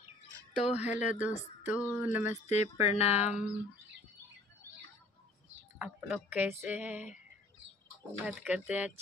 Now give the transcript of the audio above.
तो हेलो दोस्तों, नमस्ते, प्रणाम। आप लोग कैसे हैं? उम्मीद करते हैं।